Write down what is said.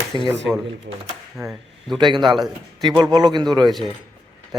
Single pole. হ্যাঁ, দুটাই কিন্তু আলাদা, ট্রিপল পোলও কিন্তু রয়েছে।